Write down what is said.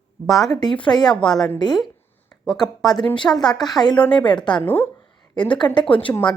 బాగా deep fry అవ్వాలండి. ఒక 10 నిమిషాల దాకా హైలోనే పెడతాను, ఎందుకంటే కొంచెం.